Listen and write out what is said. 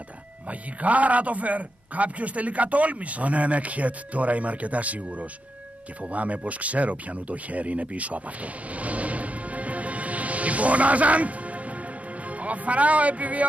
Μαγικά, Ράτοφερ, κάποιος τελικά τόλμησε. Ω, ναι, Νεκχέτ, τώρα είμαι αρκετά σίγουρος. Και φοβάμαι πως ξέρω ποιανού το χέρι είναι πίσω από αυτό. Λοιπόν, Αζαντ! Ο Φαράω επιβιώσει.